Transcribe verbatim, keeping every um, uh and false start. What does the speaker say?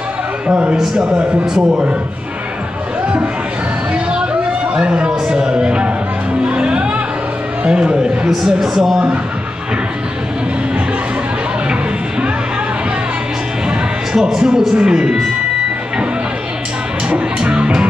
All right, we just got back from tour. I'm real sad right now. Anyway, this next song, it's called Too Much We Lose.